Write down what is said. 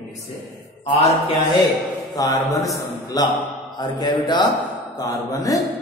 से। आर क्या है? कार्बन श्रृंखला। आर क्या है बेटा? कार्बन।